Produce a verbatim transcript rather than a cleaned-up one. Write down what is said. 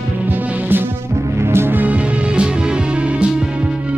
(no speech)